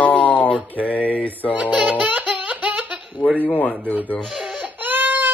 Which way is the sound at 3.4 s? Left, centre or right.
Left.